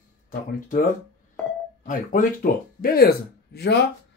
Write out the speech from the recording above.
Tá conectando. Aí, conectou. Beleza. Já.